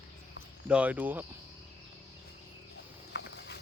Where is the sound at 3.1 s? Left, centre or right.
Left.